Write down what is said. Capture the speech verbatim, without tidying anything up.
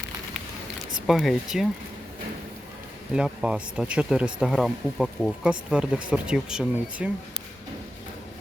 Спагетті Ля Паста чотириста грам упаковка з твердих сортів пшениці.